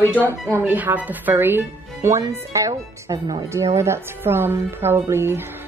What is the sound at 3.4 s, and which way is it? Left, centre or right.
Speech, right.